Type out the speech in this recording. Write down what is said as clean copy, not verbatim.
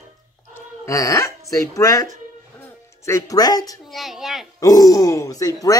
Say bread. Say bread. Oh, say bread.